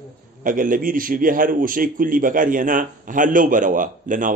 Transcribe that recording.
ئەگەر لە بیریشی بێ هەر وشەی کولی بەکار هێنا هەر لەو بەرەوە لە.